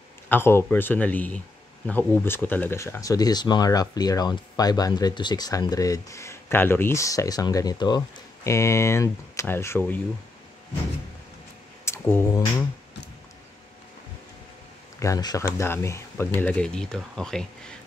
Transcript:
Ako, personally, nakaubos ko talaga siya. So, this is mga roughly around 500 to 600 calories sa isang ganito. And I'll show you kung gaano siya kadami pag nilagay dito. Okay.